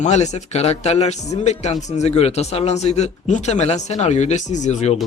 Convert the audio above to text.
Maalesef karakterler sizin beklentinize göre tasarlansaydı muhtemelen senaryoyu da siz yazıyor olurdunuz.